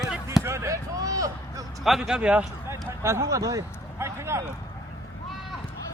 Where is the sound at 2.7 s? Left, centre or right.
Right.